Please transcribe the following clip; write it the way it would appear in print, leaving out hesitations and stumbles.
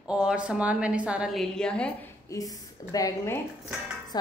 और सामान मैंने सारा ले लिया है इस बैग में।